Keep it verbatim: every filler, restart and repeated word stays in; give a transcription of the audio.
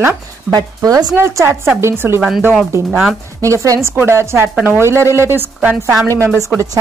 But personal சாட்ஸ் அப்படின்னு சொல்லி வந்தோம் அப்படின்னா நீங்கள் ஃப்ரெண்ட்ஸ் கூட சேட் பண்ணவோ இல்லை relatives and family members கூட.